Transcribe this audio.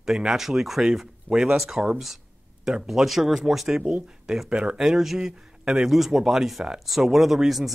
They naturally crave way less carbs, their blood sugar is more stable, they have better energy, and they lose more body fat. So one of the reasons